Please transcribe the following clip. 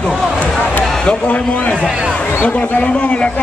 No cogemos esa. No con Salomón en la casa.